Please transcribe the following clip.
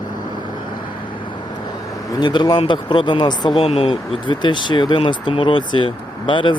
В Нідерландах продана з салону у 2011 році. Березень.